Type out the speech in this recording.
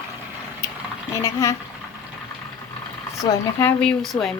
นี่นะคะ สวยไหมคะ วิวสวย